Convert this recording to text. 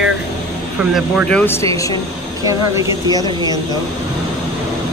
From the Bordeaux station. Can't hardly get the other hand though.